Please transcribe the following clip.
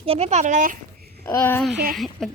อย่าไปปรับอะไร เออ โอเค